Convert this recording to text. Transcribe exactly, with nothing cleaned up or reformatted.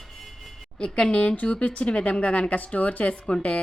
ఇక్కడ నేను చూపించిన విధంగా కనుక స్టోర్ చేసుకుంటే.